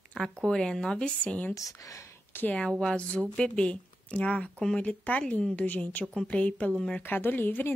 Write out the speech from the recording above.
A cor é 900, que é o azul bebê. E ó, como ele tá lindo, gente. Eu comprei pelo Mercado Livre,